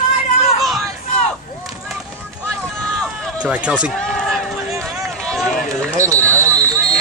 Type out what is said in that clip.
Come on, Kelsey. The middle, man.